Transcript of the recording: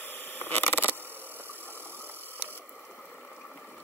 (no speech)